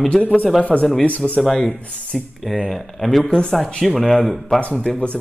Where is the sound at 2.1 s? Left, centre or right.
Centre.